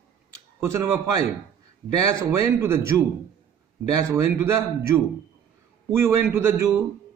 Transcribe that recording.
Question number 5, dash went to the zoo. Dash went to the zoo. We went to the zoo.